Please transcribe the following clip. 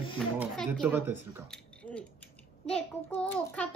さっきのジェット合体するか。うん。で、ここを肩。